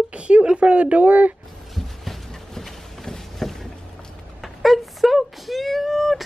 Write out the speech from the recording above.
Cute in front of the door. It's so cute.